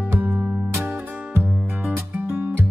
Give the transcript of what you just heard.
(no speech)